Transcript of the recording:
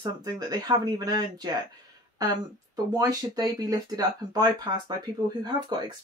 Something that they haven't even earned yet. But why should they be lifted up and bypassed by people who have got